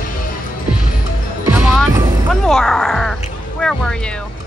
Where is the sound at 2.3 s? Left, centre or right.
Centre.